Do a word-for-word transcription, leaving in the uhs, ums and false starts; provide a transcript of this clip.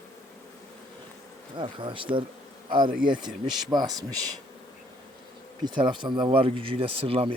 Arkadaşlar arı getirmiş, basmış. Bir taraftan da var gücüyle sırlamaya.